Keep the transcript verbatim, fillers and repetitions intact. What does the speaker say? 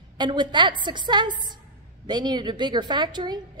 And with that success, they needed a bigger factory.